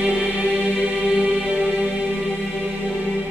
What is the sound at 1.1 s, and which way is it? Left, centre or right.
Music, right.